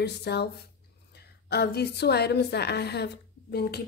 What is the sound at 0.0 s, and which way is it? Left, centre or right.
A woman's voice, left.